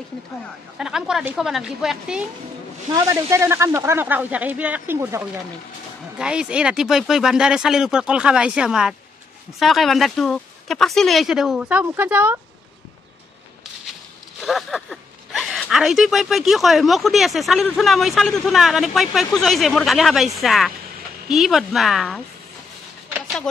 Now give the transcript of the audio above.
এইখিনি থওঁ, তাৰমানে কাম কৰা দেখুৱাব নালাগিব এক্টিং, নহ'বা দেউতাই তাৰমানে কাম নকৰা নকৰা হৈ থাকে, সেইবিলাক এক্টিং কৰি থাকো জানি। গাইজ, এই ৰাতিপুৱাই পুৱাই বান্দাৰে চালিৰ ওপৰত কল খাব আহিছে আমাৰ। চাওক এই বান্দাৰটো কে পাচি লৈ আহিছে দেখো, চাওঁ মুখখন চাওঁ। আৰু এইটো পাই পাই কি কয়, মোক সুধি আছে চালিত উঠো না, মই চালিত উঠো না, মানে পাই পাই খোজ হৈছে, মোৰ গালি খাব ইচ্ছা। কি বদমাছ।